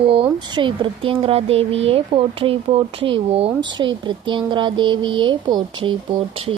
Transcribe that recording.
ஓம் ஸ்ரீ பிரத்யங்கரா தேவியே போற்றி போற்றி. ஓம் ஸ்ரீ பிரத்யங்கரா தேவியே போற்றி போற்றி.